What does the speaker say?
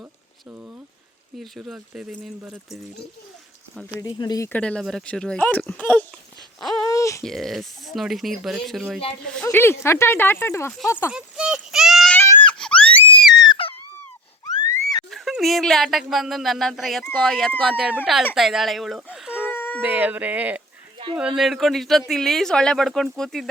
So ನೀರು ಶುರು ಆಗ್ತಾ ಇದೆ, ಇನ್ನೇನು ಬರುತ್ತೆ ನೀರು. ಆಲ್ರೆಡಿ ನೋಡಿ, ಈ ಕಡೆ ಎಲ್ಲ ಬರೋಕ್ಕೆ ಶುರು ಆಯಿತು. ಎಸ್, ನೋಡಿ, ನೀರು ಬರೋಕ್ಕೆ ಶುರು ಆಯಿತು. ಇಳಿ, ಆಟ ಆಟ ಆಟ ಆಡುವ ಪಾಪ. ನೀರ್ಲಿ ಆಟಕ್ಕೆ ಬಂದು ನನ್ನ ಹತ್ರ ಎತ್ಕೋ ಎತ್ಕೋ ಅಂತ ಹೇಳ್ಬಿಟ್ಟು ಅಳ್ತಾ ಇದ್ದಾಳೆ ಇವಳು. ದೇವ್ರೇ, ಇವಳನ್ನ ಹಿಡ್ಕೊಂಡು ಇಷ್ಟೊತ್ತಿಲ್ಲಿ ಸೊಳ್ಳೆ ಬಡ್ಕೊಂಡು ಕೂತಿದ್ದೆ.